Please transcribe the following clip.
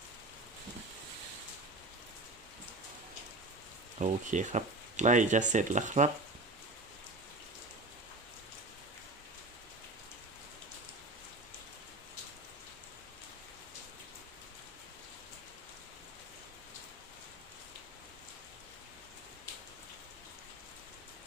โอเคครับใกล้จะเสร็จแล้วครับ